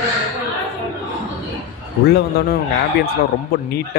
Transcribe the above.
உள்ளே வந்தோடனே உங்கள் ஆம்பியன்ஸ்லாம் ரொம்ப நீட்டாக.